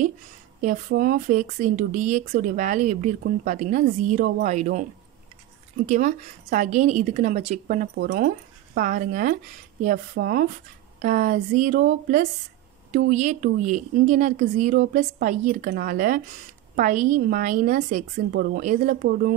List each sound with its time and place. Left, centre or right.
0.6 s speech: right
5.9 s speech: right